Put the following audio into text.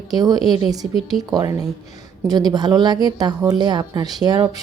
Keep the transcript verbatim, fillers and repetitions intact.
কেউ এই রেসিপিটি করে নাই। যদি ভালো লাগে তাহলে আপনার শেয়ার অপশন।